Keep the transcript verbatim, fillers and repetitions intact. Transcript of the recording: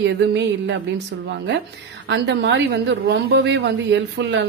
எதுவுமே இல்லை அப்படின்னு சொல்லுவாங்க. அந்த மாதிரி வந்து ரொம்பவே வந்து ஹெல்ப்ஃபுல்லான.